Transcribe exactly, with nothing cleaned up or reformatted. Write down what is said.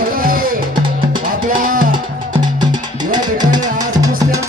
आपला या ठिकाणी आज कुस्त्यांचा.